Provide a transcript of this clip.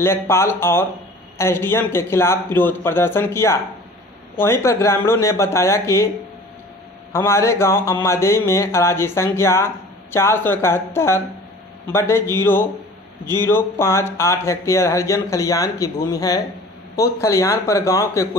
लेखपाल और एसडीएम के खिलाफ विरोध प्रदर्शन किया। वहीं पर ग्रामीणों ने बताया कि हमारे गांव अम्मादेई में अराजी संख्या 471/0058 हेक्टेयर हरिजन खलिहान की भूमि है। उक्त खलिहान पर गांव के।